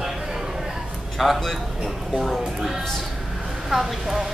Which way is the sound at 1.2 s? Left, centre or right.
Centre.